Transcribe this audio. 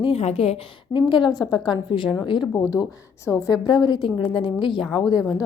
ಹಾಗೆ ನಿಮಗೆಲ್ಲ ಒಂದು ಸ್ವಲ್ಪ ಕನ್ಫ್ಯೂಷನು ಇರ್ಬೋದು. ಸೊ ಫೆಬ್ರವರಿ ತಿಂಗಳಿಂದ ನಿಮಗೆ ಯಾವುದೇ ಒಂದು